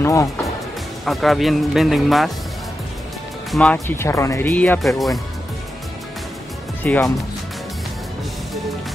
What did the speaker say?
No, acá bien venden más chicharronería, pero bueno, sigamos.